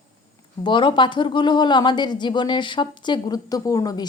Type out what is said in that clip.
বড় পাথরগুলো হলো আমাদের জীবনের সবচেয়ে গুরুত্বপূর্ণ বিষয়।